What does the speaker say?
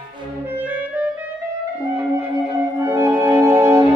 (no speech)